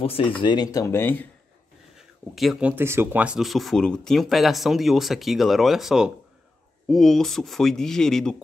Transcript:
Vocês verem também o que aconteceu com o ácido sulfúrico. Tinha um pedação de osso aqui, galera, olha só. O osso foi digerido.